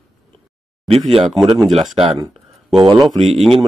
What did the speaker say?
Divya kemudian menjelaskan bahwa Lovely ingin